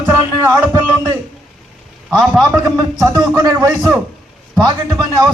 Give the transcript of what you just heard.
సంవత్సరాలు ఆడపిల్ల ఉంది. ఆ పాపకి చదువుకునే వయసు, పాకెట్ మనీ.